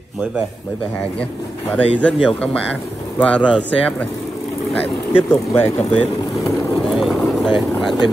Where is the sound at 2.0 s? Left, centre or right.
Centre.